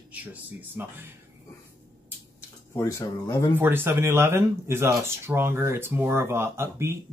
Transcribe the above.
Citrusy smell. 4711. 4711 is a stronger, it's more of a upbeat.